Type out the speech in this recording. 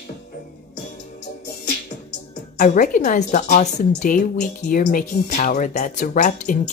I recognize the awesome day, week, year making power that's wrapped in